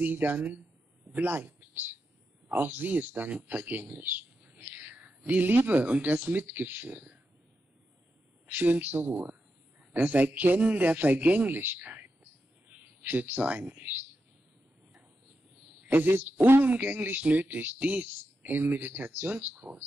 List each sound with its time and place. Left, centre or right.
0.0 s speech: right
8.5 s speech: right
12.6 s a sound: right
15.8 s speech: right